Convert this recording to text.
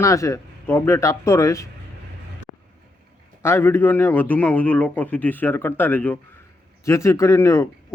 જણાશે તો અપડેટ આપતો રહીશ. આ વિડીયોને વધુમાં વધુ લોકો સુધી શેર કરતા રહેજો, જેથી કરીને.